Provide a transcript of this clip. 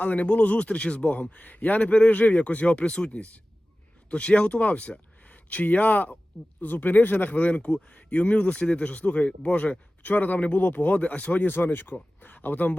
Але не було зустрічі з Богом. Я не пережив якось його присутність. То чи я готувався? Чи я зупинився на хвилинку і вмів дослідити, що, слухай, Боже, вчора там не було погоди, а сьогодні сонечко. Або там.